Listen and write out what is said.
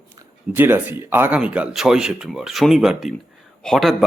যে রাশি আগামীকাল 6 সেপ্টেম্বর শনিবার দিন হঠাৎ।